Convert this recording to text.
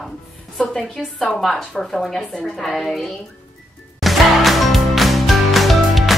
So thank you so much for filling us in today.